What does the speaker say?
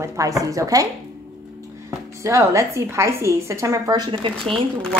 With Pisces, okay? So let's see Pisces, September 1st to the 15th.